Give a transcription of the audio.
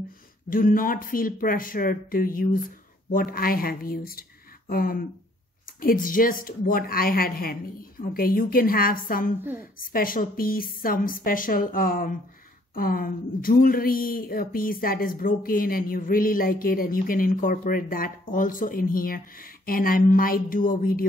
Do not feel pressured to use what I have used. It's just what I had handy. Okay, you can have some special piece, some special jewelry piece that is broken and you really like it, and you can incorporate that also in here. And I might do a video.